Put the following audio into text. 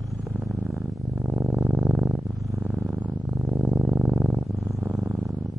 (no speech)